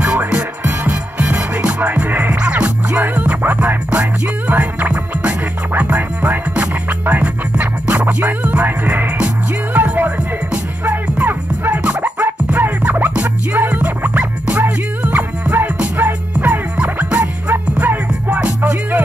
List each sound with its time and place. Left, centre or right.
0.0 s music: centre